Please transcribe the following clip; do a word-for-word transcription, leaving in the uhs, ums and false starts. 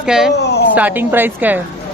काय starting price काय आहे?